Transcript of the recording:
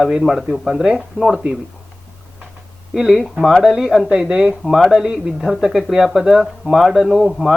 ನಾವೇನು ಮಾಡ್ತೀವಪ್ಪ ಅಂದರೆ ನೋಡ್ತೀವಿ. ಇಲ್ಲಿ ಮಾಡಲಿ ಅಂತ ಇದೆ. ಮಾಡಲಿ ವಿಧ್ಯರ್ಥಕ ಕ್ರಿಯಾಪದ. ಮಾಡನು.